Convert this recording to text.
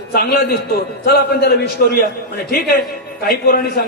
चांगला दिसतो, चला आपण त्याला विश करूया. म्हणजे ठीक आहे. काही पोरांनी सांगितलं.